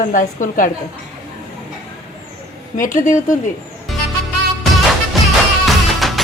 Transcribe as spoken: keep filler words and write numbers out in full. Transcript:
High school కాడికి మెట్లు దిగుతుంది.